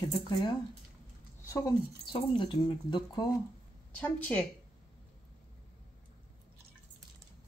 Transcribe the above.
이렇게 넣고요. 소금도 좀 넣고 참치액.